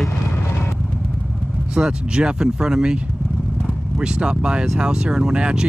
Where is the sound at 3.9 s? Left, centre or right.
Centre.